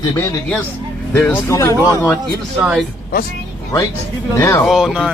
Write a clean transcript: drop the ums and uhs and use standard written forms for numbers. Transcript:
Demand, and yes, there is filming going on inside right now. Oh, nice.